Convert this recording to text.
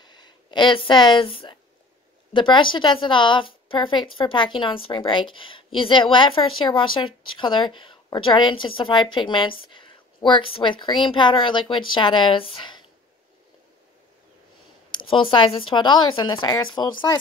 It says, the brush that does it all, perfect for packing on spring break. Use it wet for a sheer wash of color or dry to intensify pigments. Works with cream, powder, or liquid shadows. Full size is $12, and this right here is full size.